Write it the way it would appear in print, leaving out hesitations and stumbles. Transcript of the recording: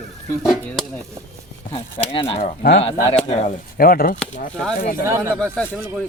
ఏమంటారు? 100 బస్తా సిమెంట్.